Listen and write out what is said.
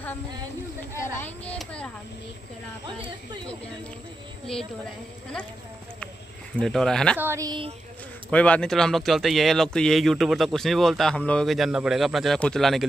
हम कराएंगे पर हम नहीं करा पाए क्योंकि अभी हमें लेट हो रहा है, है ना? लेट हो रहा है ना? सॉरी। कोई बात नहीं, चलो हम लोग चलते हैं। ये लोग तो ये यूट्यूबर तो कुछ नहीं बोलता, हम लोगों को जानना पड़ेगा अपना चैनल खुद चलाने के लिए।